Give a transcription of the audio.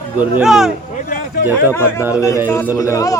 గొర్రెలు జత 14,500గా.